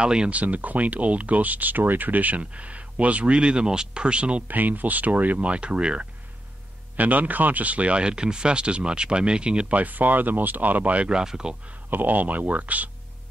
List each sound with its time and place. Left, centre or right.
0.0 s speech: centre
11.9 s speech: right